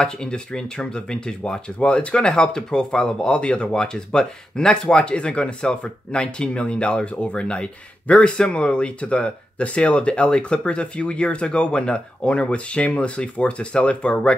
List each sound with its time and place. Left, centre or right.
0.0 s speech: left